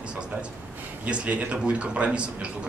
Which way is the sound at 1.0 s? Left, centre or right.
Right.